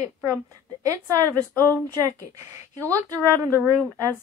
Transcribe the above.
From the inside of his own jacket. He looked around in the room as